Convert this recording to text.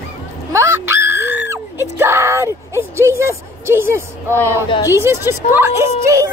Ma! It's God! It's Jesus! Jesus! Oh, God. Jesus just got. It's Jesus!